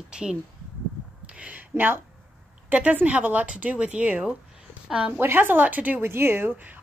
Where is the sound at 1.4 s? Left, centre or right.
Right.